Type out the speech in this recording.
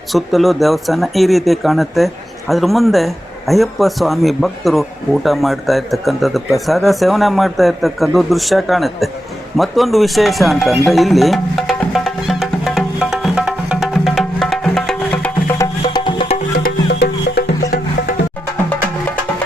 ಸುತ್ತಲೂ ದೇವಸ್ಥಾನ ಈ ರೀತಿ ಕಾಣುತ್ತೆ. ಅದ್ರ ಮುಂದೆ ಅಯ್ಯಪ್ಪ ಸ್ವಾಮಿ ಭಕ್ತರು ಊಟ ಮಾಡ್ತಾ ಇರ್ತಕ್ಕಂಥದ್ದು, ಪ್ರಸಾದ ಸೇವನೆ ಮಾಡ್ತಾ ಇರ್ತಕ್ಕಂಥ ದೃಶ್ಯ ಕಾಣುತ್ತೆ. ಮತ್ತೊಂದು ವಿಶೇಷ ಅಂತಂದ್ರೆ ಇಲ್ಲಿ.